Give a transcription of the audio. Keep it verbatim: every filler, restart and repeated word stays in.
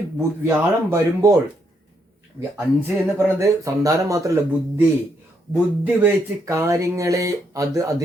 വ്യാഴം വരുമ്പോൾ അഞ്ച് എന്ന് പറയുന്നത് സന്താനം മാത്രമല്ല, ബുദ്ധി ബുദ്ധി ഉപയോഗിച്ച് കാര്യങ്ങളെ അത്.